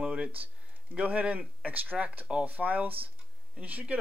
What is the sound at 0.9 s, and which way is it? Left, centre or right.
Speech, right.